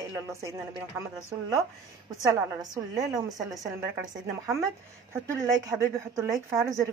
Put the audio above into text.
الا الله سيدنا نبينا محمد رسول الله، وتصلوا على رسول الله. اللهم صل وسلم وبارك على سيدنا محمد. حطوا لي like حبايبي، حطوا like، فعلوا زر.